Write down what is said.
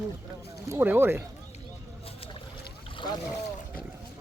ওরে ওরে।